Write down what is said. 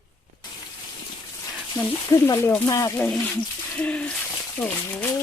มันขึ้นมาเร็วมากเลย โอ้โห